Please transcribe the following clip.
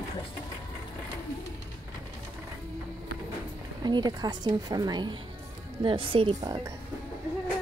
I need a costume for my little city bug.